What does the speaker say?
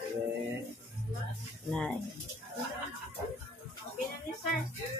9. Okay na ni sir.